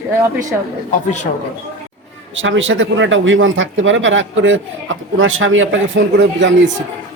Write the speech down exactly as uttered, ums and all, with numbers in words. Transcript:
Office সহকারী। Office সহকারী। স্বামীর সাথে কোনো একটা অভিমান থাকতে পারে বা রাগ করে আপ- ওনার স্বামী আপনাকে ফোন করে জানিয়েছিল।